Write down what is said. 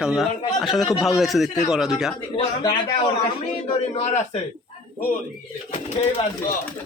আসলে খুব ভালো লাগছে দেখতে গড়া দুইটা। দাদা, ওর আমি ধরি নর আছে। সেই বাজে।